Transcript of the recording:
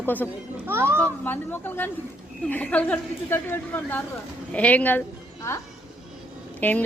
కోసం. మంది మొక్కలు కనిపించేటట్టు పెట్టమన్నారు. ఏం కాదు, ఏం.